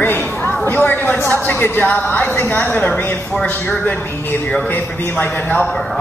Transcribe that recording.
Great. You are doing such a good job. I think I'm going to reinforce your good behavior, okay, for being my good helper.